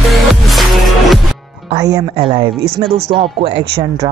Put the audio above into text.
I am alive. इसमें दोस्तों आपको एक्शन,